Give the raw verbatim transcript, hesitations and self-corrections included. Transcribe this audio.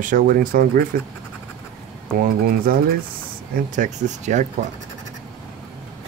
Michelle Wedding Song Griffith, Juan Gonzalez, and Texas Jackpot.